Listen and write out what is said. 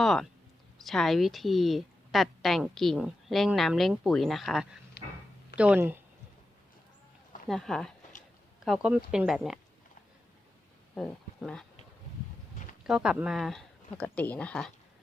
ใช้วิธีตัดแต่งกิ่งเร่งน้ำเร่งปุ๋ยนะคะ จน นะคะ เขาก็เป็นแบบเนี้ย มา ก็กลับมาปกตินะคะ